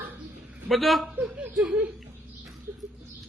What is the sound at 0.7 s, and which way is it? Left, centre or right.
Speech, centre.